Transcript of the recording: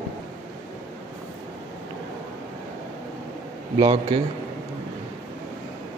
Block.